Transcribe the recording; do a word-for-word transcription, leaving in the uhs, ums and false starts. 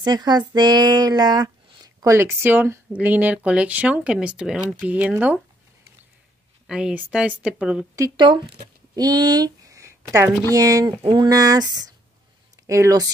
Cejas de la colección Liner Collection que me estuvieron pidiendo. Ahí está este productito. Y también unas eh, lociones.